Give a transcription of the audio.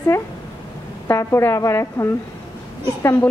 তারপরে আবার এখন ইস্তাম্বুল।